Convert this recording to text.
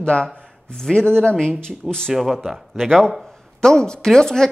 Verdadeiramente o seu avatar. Legal? Então, criou sua.